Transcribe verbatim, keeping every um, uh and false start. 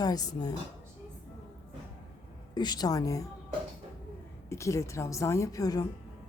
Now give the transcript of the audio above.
İçerisine üç tane ikili trabzan yapıyorum.